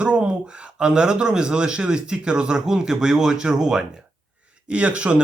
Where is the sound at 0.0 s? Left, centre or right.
Right.